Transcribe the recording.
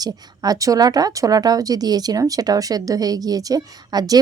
আর ছোলাটাও যে দিয়েছিলাম সেটাও সেদ্ধ হয়ে গিয়েছে। আর যে